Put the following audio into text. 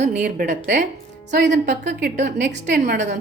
ನೀರು ಬಿಡುತ್ತೆ. ಸೊ ಇದನ್ನು ಪಕ್ಕಕ್ಕಿಟ್ಟು ನೆಕ್ಸ್ಟ್ ಏನು ಮಾಡೋದು?